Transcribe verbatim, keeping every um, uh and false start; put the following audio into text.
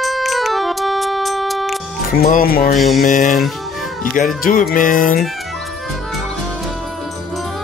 Come on, Mario, man. You gotta do it, man.